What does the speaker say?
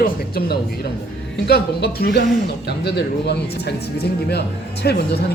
100점 나오기 이런 거. 그러니까 뭔가 불가능은 없. 남자들 로망이 자기 집이 생기면 제일 먼저 사는.